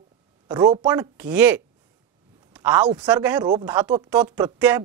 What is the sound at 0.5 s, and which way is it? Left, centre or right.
Speech, centre.